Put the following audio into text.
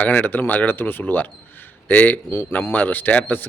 மகனிடத்திலும் மகளிடத்திலும் சொல்லுவார், டேய் நம்ம ஸ்டேட்டஸ்.